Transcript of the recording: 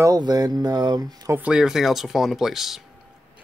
Then hopefully everything else will fall into place.